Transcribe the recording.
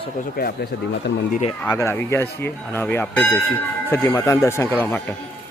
શકો છો કે આપણે સધી માતાના મંદિરે આગળ આવી ગયા છીએ અને હવે આપણે જઈશું સધી માતાના દર્શન કરવા માટે.